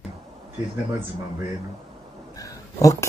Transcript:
Tichina madzimambo edu. Okay.